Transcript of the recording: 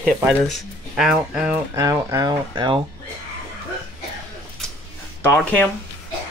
Hit by this. Ow, ow, ow, ow, ow. Dog cam.